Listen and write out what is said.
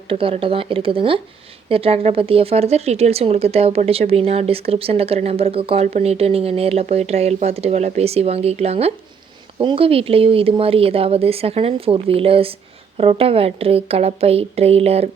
கரெக்டாக தான் இருக்குதுங்க. இந்த டிராக்டரை பற்றிய ஃபர்தர் டீட்டெயில்ஸ் உங்களுக்கு தேவைப்பட்டுச்சு அப்படின்னா டிஸ்கிரிப்ஷனில் இருக்கிற நம்பருக்கு கால் பண்ணிவிட்டு நீங்கள் நேரில் போய் ட்ரையல் பார்த்துட்டு விலை பேசி வாங்கிக்கலாங்க. உங்கள் வீட்லேயும் இது மாதிரி ஏதாவது second hand four wheelers, rotavator, கலப்பை, ட்ரெய்லர்.